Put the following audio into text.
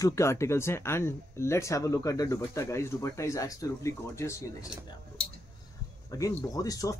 Look के articles हैं। And let's have a look at the dupatta guys. Dupatta is absolutely gorgeous, ये देख सकते हैं आप लोग। अगेन बहुत ही सॉफ्ट।